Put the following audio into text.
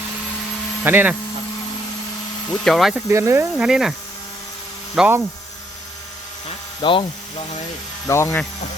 คันนี้นะ อู้จอดไว้สักเดือนนึงคันนี้นะ ดอง ฮะ ดอง ลองอะไร ดองไง